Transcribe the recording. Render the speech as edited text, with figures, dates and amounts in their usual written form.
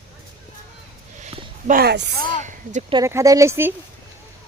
বাস, যুগটারে খাদাই লাইছি।